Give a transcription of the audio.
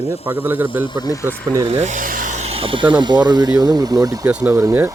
பக்கத்தில் இருக்கிற பெல் பட்டனையும் ப்ரெஸ் பண்ணிடுங்க. அப்போ தான் நான் போடுற வீடியோ வந்து உங்களுக்கு நோட்டிஃபிகேஷனாக வருங்க.